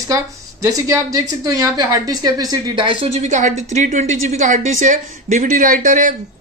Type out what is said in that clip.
का। जैसे कि आप देख सकते हो यहाँ पे hard disk capacity 250 GB का hard, 320 GB का हार्ड डिस्क है, DVD writer है।